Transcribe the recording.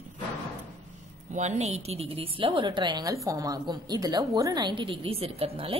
180 டிகிரிஸ்ல ஒரு triangle form ஆகும். இதுல ஒரு 90 டிகிரிஸ் இருக்கிறதுனால.